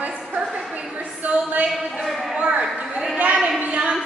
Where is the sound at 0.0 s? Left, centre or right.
Right.